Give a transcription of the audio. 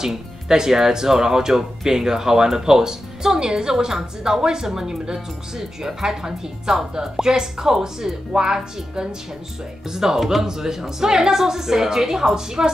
镜戴起来了之后，然后就变一个好玩的 pose。重点是，我想知道为什么你们的主视觉拍团体照的 dress code 是蛙镜跟潜水？不知道，我不知道那时候在想什么。对啊，那时候是谁决定？好奇怪。